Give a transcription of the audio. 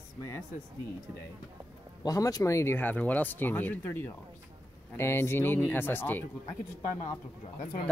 My SSD today. Well, how much money do you have and what else do you need? $130. And you need an SSD. I could just buy my optical drive. That's what I'm.